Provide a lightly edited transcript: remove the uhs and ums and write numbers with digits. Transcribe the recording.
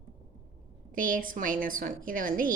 3x minus 1 இதை வந்து.